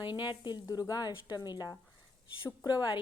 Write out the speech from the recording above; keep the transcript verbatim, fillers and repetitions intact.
महिन्यातील दुर्गा अष्टमीला शुक्रवारी.